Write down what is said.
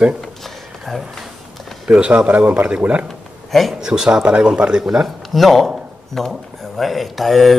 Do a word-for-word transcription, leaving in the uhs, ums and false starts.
¿Sí? Claro. ¿Pero usaba para algo en particular? ¿Eh? ¿Se usaba para algo en particular? No, no. Está el